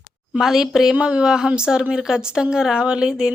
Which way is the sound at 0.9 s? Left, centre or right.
Right.